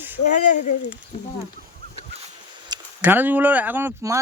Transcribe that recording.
ঢ্যাঁড়সগুলো এখন।